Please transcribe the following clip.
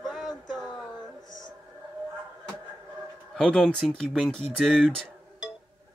Round dance. Hold on, Tinky Winky dude.